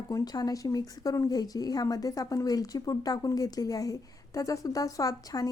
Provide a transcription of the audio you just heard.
टाकून छान अशी मिक्स करून घ्यायची. ह्यामध्येच आपण वेलची पूड टाकून घेतलेली आहे, त्याचासुद्धा स्वाद छान.